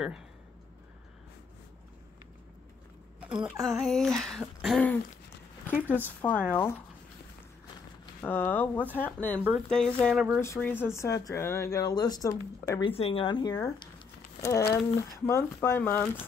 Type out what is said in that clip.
I keep this file of what's happening, birthdays, anniversaries, etc. And I've got a list of everything on here, and month by month.